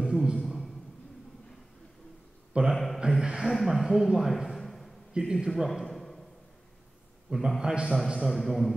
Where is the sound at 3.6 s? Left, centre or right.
Centre.